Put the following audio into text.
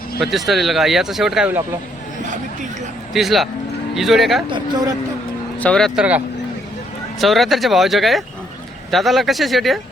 32ला दिलं का? याचा शेवट काय होईल आपला? 30ला. ही जोड आहे का? 74. 74 का? 74च्या भावाचे काय? दादाला कसे शेट आहे?